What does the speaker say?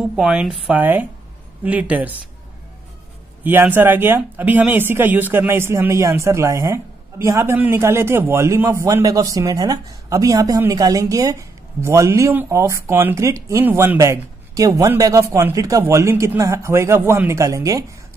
2.5 litres, ये answer आ गया। अभी हमें इसी का यूज करना है, इसलिए हमने ये आंसर लाए हैं। अब यहाँ पे हम निकाले थे volume of one bag of cement, है ना। अभी यहाँ पे हम निकालेंगे volume of concrete in one bag, के one bag of concrete का वॉल्यूम कितना होएगा वो हम निकालेंगे।